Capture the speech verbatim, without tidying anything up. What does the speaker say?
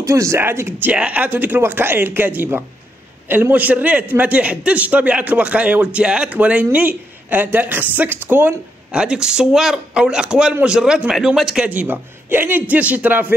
توزع هذيك الادعاءات وديك الوقائع الكاذبة. المشرع ما تيحددش طبيعة الوقائع والادعاءات، ولكن خصك تكون هذيك الصور أو الأقوال مجرد معلومات كاذبة، يعني دير شي trafic.